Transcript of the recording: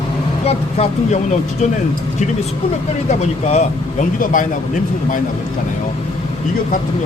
이거 같은 경우는 기존에는 기름이 숯불로 끓이다 보니까 연기도 많이 나고 냄새도 많이 나고 했잖아요. 이거 같은